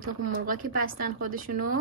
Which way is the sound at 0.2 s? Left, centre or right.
Right.